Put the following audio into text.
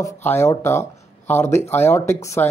Of aorta are the aortic